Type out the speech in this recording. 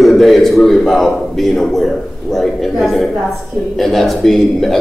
Of the day, it's really about being aware, right? And That's key. And that's being.